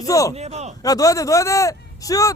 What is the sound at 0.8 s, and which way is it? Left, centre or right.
A man's voice, centre.